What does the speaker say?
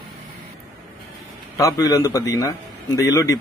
Top வியூல வந்து பார்த்தீங்கன்னா இந்த எல்லோ.